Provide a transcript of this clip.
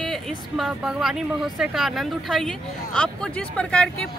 इस बागवानी महोत्सव का आनंद उठाइए। आपको जिस प्रकार के